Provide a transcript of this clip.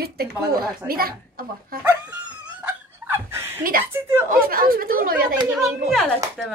Nyt Mitä? Apua. Häh? Mitä? Onks me tullut jotenkin niinku? Mielettömän.